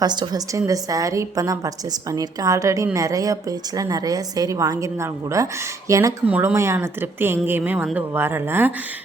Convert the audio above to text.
First இந்த சாரீ இப்போ தான் பர்ச்சேஸ் பண்ணியிருக்கேன். ஆல்ரெடி நிறையா பேஜில் நிறையா சேரீ வாங்கியிருந்தாலும் கூட எனக்கு முழுமையான திருப்தி எங்கேயுமே வந்து வரலை.